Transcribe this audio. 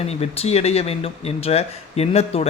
அணி வெற்றியடைய வேண்டும் என்ற எண்ணத்துடன்.